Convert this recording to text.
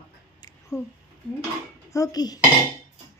हो. हो की.